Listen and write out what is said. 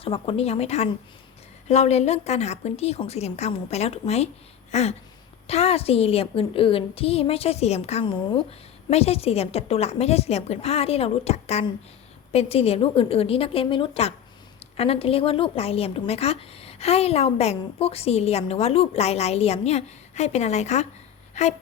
สำหรับคนที่ยังไม่ทัน เราเรียนเรื่องการหาพื้นที่ของสี่เหลี่ยมคางหมูไปแล้วถูกไหม ถ้าสี่เหลี่ยมอื่น ๆ ที่ไม่ใช่สี่เหลี่ยมคางหมู ไม่ใช่สี่เหลี่ยมจัตุรัสไม่ใช่สี่เหลี่ยมผืนผ้าที่เรารู้จักกัน เป็นสี่เหลี่ยมรูปอื่น ๆ ที่นักเรียนไม่รู้จัก อันนั้นจะเรียกว่ารูปหลายเหลี่ยมถูกไหมคะ ให้เราแบ่งพวกสี่เหลี่ยมหรือว่ารูปหลาย ๆ เหลี่ยมเนี่ยให้เป็นอะไรคะ ให้